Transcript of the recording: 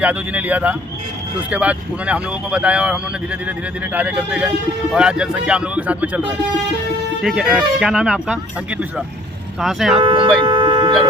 यादव जी ने लिया था। तो उसके बाद उन्होंने हम लोगों को बताया और हम लोगों ने धीरे धीरे धीरे धीरे कार्य करते गए और आज जनसंख्या हम लोगों के साथ में चल रहा है। ठीक है, क्या नाम है आपका? अंकित मिश्रा। कहाँ से हैं आप? मुंबई।